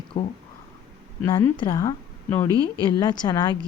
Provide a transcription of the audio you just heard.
ನಂತರ ನೋಡಿ, ಎಲ್ಲ ಚೆನ್ನಾಗಿ.